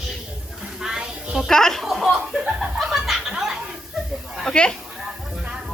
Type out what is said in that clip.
โฟกัส โอเค.